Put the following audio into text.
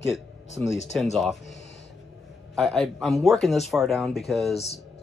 Get some of these tins off. I'm working this far down because